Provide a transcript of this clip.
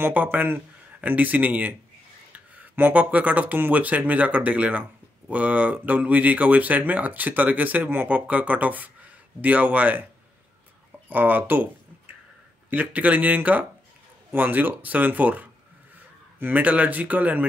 Mop up and DC नहीं है। Mop up का कट ऑफ तुम वेबसाइट में जाकर देख लेना, WBJEE का वेबसाइट में अच्छे तरीके से मॉपअप का कट ऑफ दिया हुआ है। तो इलेक्ट्रिकल इंजीनियरिंग का 1074, मेटालर्जिकल एंड।